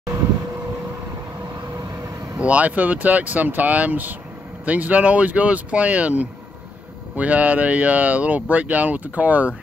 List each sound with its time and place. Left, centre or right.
2.3 s speech: right